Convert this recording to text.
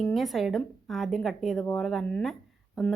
ഇങ്ങേ സൈഡും ആദ്യം കട്ട് ചെയ്ത പോലെ തന്നെ ഒന്ന്.